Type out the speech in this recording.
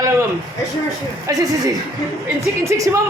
Ma'am. Ay, sure. Ay, si. Insik, insik si ma'am.